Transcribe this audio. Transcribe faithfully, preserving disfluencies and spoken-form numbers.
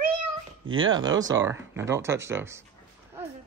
Yeah, those are. Now don't touch those.